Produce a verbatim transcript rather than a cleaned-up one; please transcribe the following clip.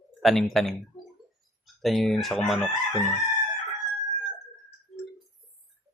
Tanim-tanim. Ito yung isa kong manok. Yun.